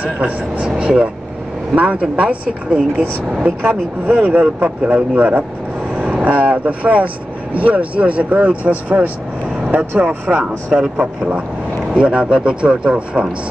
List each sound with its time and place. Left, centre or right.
0.0 s speech: right
3.6 s speech: right
4.3 s speech: right
10.7 s speech: centre